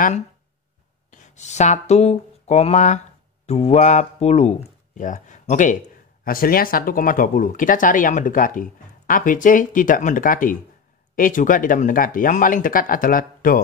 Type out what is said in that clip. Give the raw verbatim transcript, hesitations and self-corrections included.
Satu koma dua puluh ya. Oke, hasilnya satu koma dua puluh. Kita cari yang mendekati. A B C tidak mendekati, E juga tidak mendekati. Yang paling dekat adalah Do.